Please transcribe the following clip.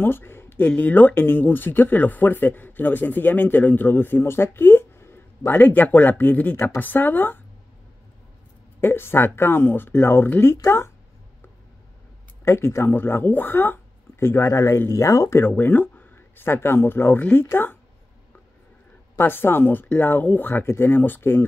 El hilo en ningún sitio que lo fuerce, sino que sencillamente lo introducimos aquí, ¿vale? Ya con la piedrita pasada, sacamos la orlita, quitamos la aguja, que yo ahora la he liado, pero bueno, sacamos la orlita, pasamos la aguja que tenemos que